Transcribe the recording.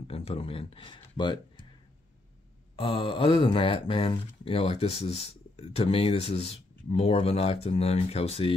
And put them in. But other than that, man, you know, like this is, to me, this is more of a knife than the Inkosi.